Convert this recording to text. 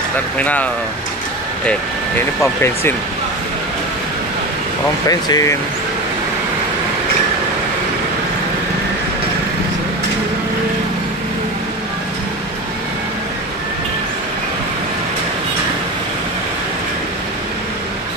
Terminal. Ini pom bensin. Pom bensin.